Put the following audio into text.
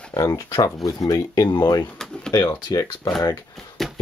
And travel with me in my ARTX bag.